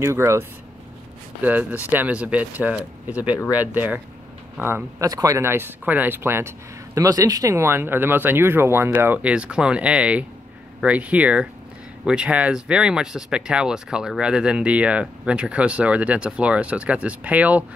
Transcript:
New growth. The stem is a bit red there. That's quite a nice plant. The most interesting one, or the most unusual one though, is clone A, right here, which has very much the spectabilis color rather than the ventricosa or the densiflora. So it's got this pale